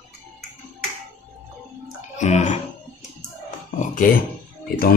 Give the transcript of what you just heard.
Okay. Itong